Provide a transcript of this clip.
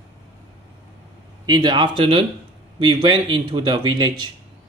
In the afternoon, we went into the village.